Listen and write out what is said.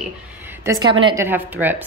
This cabinet did have thrips.